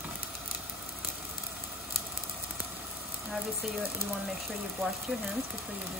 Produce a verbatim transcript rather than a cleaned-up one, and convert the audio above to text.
Obviously, you, you wanna make sure you've washed your hands before you do.